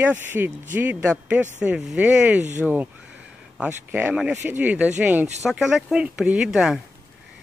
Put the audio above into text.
Fedida, percevejo. Acho que é Maria Fedida, gente. Só que ela é comprida.